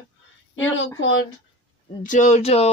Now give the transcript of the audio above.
Unicorn Jojo.